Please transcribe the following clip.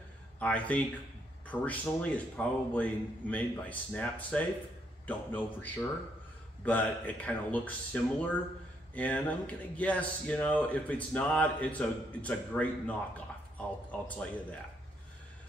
I think personally it's probably made by SnapSafe. Don't know for sure, but it kind of looks similar. And I'm gonna guess, you know, if it's not, it's a great knockoff. I'll tell you that.